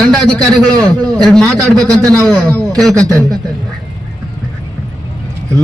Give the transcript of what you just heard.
ದಂಡಾಧಿಕಾರಿಗಳು ಎರಡು ಮಾತಾಡ್ಬೇಕಂತ ನಾವು ಕೇಳ್ಕೊಂತ ಇದ್ದೀವಿ.